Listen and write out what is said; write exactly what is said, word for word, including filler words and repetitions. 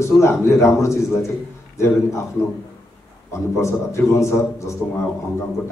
त्यसो हामीले राम्रो चिजलाई चाहिँ जे पनि आफ्नो भन्नुपर्छ। त्रिभुवन सर जस्तो उहाँ हङकङको।